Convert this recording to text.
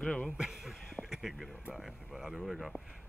Greu, nu? E greu, da, e adevărat. Adevărul că